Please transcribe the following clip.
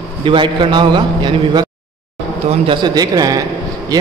Divide करना होगा, यानी विभक्त। तो हम जैसे देख रहे हैं ये।